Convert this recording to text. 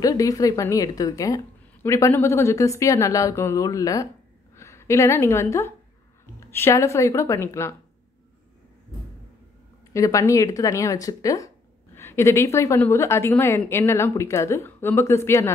Deep fry பண்ணி எடுத்துருக்கேன். இப்படி பண்ணும்போது கொஞ்சம் கிறிஸ்பியாக நல்லாயிருக்கும் ரோலில். இல்லைன்னா நீங்கள் வந்து ஷாலோ ஃப்ரை கூட பண்ணிக்கலாம். இதை பண்ணி எடுத்து தனியாக வச்சுக்கிட்டு இதை டீப் ஃப்ரை பண்ணும்போது அதிகமாக எண்ணெய்லாம் பிடிக்காது, ரொம்ப கிறிஸ்பியாக.